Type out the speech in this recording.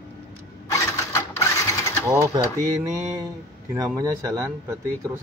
Oh, berarti ini dinamonya jalan, berarti kerusakan.